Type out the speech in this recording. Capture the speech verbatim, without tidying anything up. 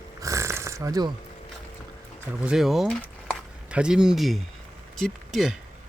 아주 자, 보세요. 다짐기, 집게.